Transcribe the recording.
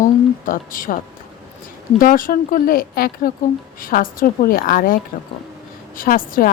ওম তৎসৎ। দর্শন করলে একরকম, শাস্ত্র পড়ে আর একরকম। শাস্ত্রে।